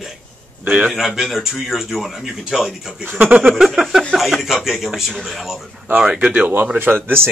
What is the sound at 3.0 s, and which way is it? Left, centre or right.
Speech, right.